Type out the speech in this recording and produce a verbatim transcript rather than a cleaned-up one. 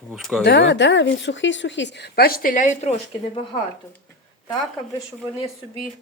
Да, Пускаю, да? да, він сухий, сухий. Бачите, ляю трошки, небагато. Так, аби щоб вони собі.